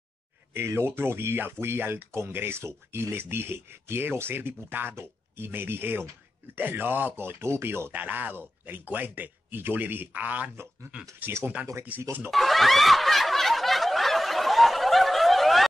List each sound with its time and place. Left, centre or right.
0.6 s speech: right
7.9 s speech: right
11.9 s speech: right
12.3 s snicker: centre